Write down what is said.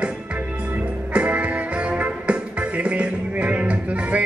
Que me viven tus.